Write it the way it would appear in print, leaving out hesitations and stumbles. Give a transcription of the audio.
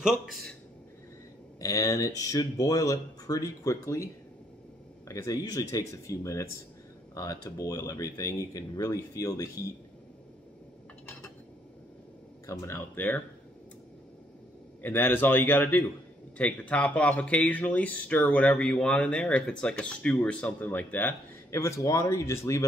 Cooks, and it should boil it pretty quickly. Like I said, it usually takes a few minutes to boil everything. You can really feel the heat coming out there. And that is all you got to do. Take the top off occasionally, stir whatever you want in there, if it's like a stew or something like that. If it's water, you just leave it.